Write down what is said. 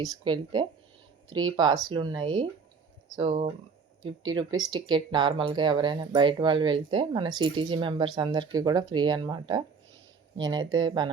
తీసుకువెళ్తే free పాస్లు ఉన్నాయి. So 50 rupees ticket నార్మల్గా ఎవరైనా బయట వాళ్ళు వెళ్తే మన సిటీజీ మెంబర్స్ అందరికీ కూడా ఫ్రీ అనమాట. నేనైతే మన.